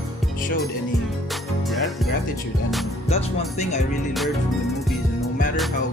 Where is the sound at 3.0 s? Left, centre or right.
Centre.